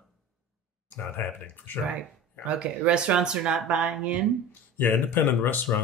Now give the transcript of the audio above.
Not happening for sure. Right. Yeah. Okay. Restaurants are not buying in? Yeah, independent restaurants.